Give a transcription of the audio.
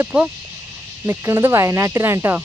ഇപ്പോൾ നിൽക്കുന്നത് വയനാട്ടിലാണ് കേട്ടോ.